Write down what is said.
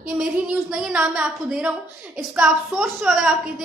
ये मेरी न्यूज़ नहीं है ना मैं आपको दे रहा हूँ। इसका आप सोर्स अगर आप कहते